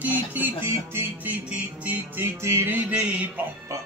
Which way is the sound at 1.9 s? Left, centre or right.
Right.